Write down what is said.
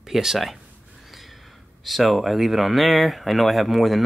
PSI. So I leave it on there. I know I have more than